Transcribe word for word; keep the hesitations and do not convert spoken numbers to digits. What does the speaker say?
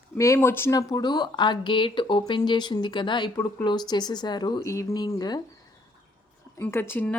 మేము వచ్చినప్పుడు ఆ గేట్ ఓపెన్ చేసి ఉంది కదా, ఇప్పుడు క్లోజ్ చేసేసారు ఈవినింగ్. ఇంకా చిన్న.